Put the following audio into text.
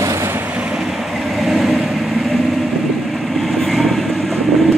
(no speech)